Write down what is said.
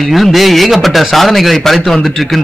இருந்து ஏகப்பட்ட சாதனைகளை படைத்து வந்துட்டு.